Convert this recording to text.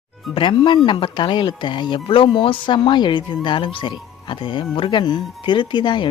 பிரம்மன் நம்ம தலையெழுத்தை எவ்வளோ மோசமாக எழுதியிருந்தாலும் சரி, அது முருகன் திருத்தி தான்.